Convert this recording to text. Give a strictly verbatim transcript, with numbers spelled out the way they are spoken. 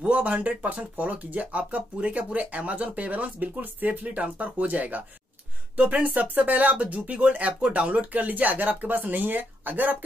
वो आप hundred percent follow कीजिए, आपका पूरे का पूरे अमेजन पे बैलेंस बिल्कुल सेफली ट्रांसफर हो जाएगा। तो फ्रेंड्स सबसे पहले आप जूपी गोल्ड ऐप को डाउनलोड कर लीजिए अगर आपके पास नहीं है। अगर आपके